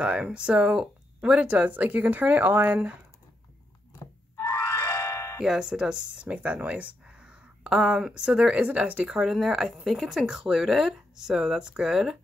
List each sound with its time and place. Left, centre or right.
0.0 s speech: centre
4.0 s music: left
5.4 s speech: centre
9.1 s speech: centre